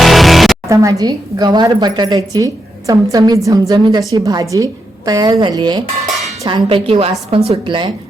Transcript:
आता माझी गवार बटाट्याची चमचमीत झमझमीत अशी भाजी तयार झाली आहे. छानपैकी वास पण सुटलाय.